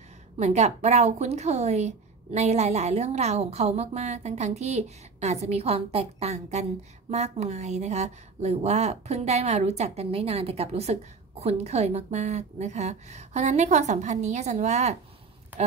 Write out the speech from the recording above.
เหมือนกับเราคุ้นเคยในหลาย ๆ เรื่องราวของเขามาก ๆ ทั้งๆที่อาจจะมีความแตกต่างกันมากมายนะคะ หรือว่าเพิ่งได้มารู้จักกันไม่นานแต่กลับรู้สึกคุ้นเคยมาก ๆ นะคะ เพราะนั้นในความสัมพันธ์นี้อาจารย์ว่า